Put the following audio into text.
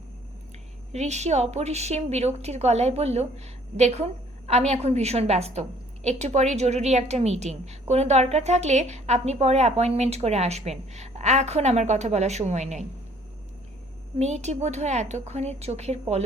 ঋষি অপরিসীম বিরক্তির গলায় বলল, দেখুন, আমি এখন ভীষণ ব্যস্ত, একটু পরে জরুরি একটা মিটিং, কোনো দরকার থাকলে আপনি পরে অ্যাপয়েন্টমেন্ট করে আসবেন, এখন আমার কথা বলার সময় নেই। মেয়েটি বোধহয় এতক্ষণে চোখের পলক।